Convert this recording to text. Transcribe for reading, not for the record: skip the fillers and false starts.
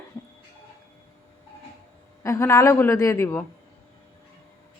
এখন আলুগুলো দিয়ে দিব।